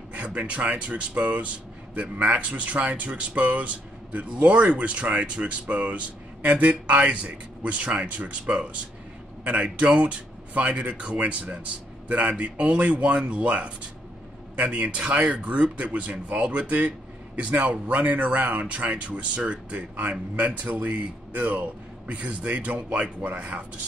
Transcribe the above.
Have been trying to expose, that Max was trying to expose, that Lori was trying to expose, and that Isaac was trying to expose. And I don't find it a coincidence that I'm the only one left, and the entire group that was involved with it is now running around trying to assert that I'm mentally ill because they don't like what I have to say.